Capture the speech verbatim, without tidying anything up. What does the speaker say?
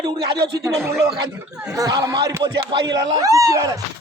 விடுங்க, அதே சுத்தி வந்து உள்ள உட்காந்து காலம் மாறி போச்சு. என் பையன் எல்லாம் சுத்தி வேலை.